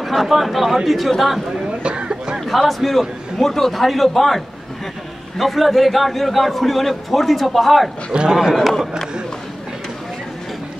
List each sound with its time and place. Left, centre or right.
0.0 s a man's voice: centre
1.8 s a sound: right
2.4 s a man's voice: centre
5.4 s a man's voice: centre
8.1 s a man's voice: right
8.5 s a man's voice: centre